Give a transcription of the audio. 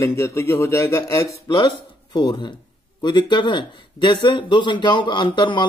लेंगे तो ये हो जाएगा x plus 4 है। कोई दिक्कत है? जैसे दो संख्याओं का अंतर मान।